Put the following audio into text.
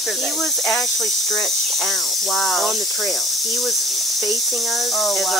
He was actually stretched out on the trail. He was facing us as